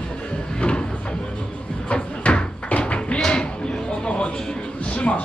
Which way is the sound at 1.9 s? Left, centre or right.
Left.